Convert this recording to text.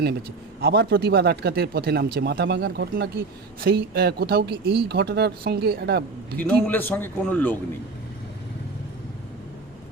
নেমেছে, আবার প্রতিবাদ আটকাতে পথে নামছে। মাথা ভাঙার ঘটনা কি সেই কোথাও কি এই ঘটনার সঙ্গে একটা তৃণমূলের সঙ্গে কোনো লোক নেই।